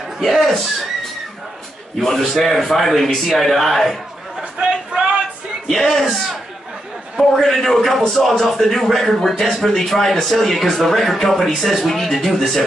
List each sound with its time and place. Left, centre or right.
0.2 s speech: centre
2.0 s a man's voice: centre
4.4 s a sound: right
5.7 s a man's voice: centre
7.3 s speech: centre